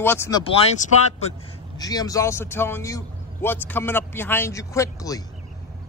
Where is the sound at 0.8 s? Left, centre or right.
Left.